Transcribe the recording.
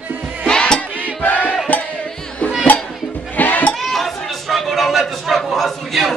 Happy birthday. Hustle the struggle, don't let the struggle hustle you.